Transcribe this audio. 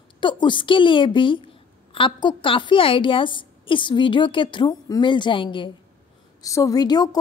तो उसके लिए भी आपको काफ़ी आइडियाज़ इस वीडियो के थ्रू मिल जाएंगे। सो वीडियो को।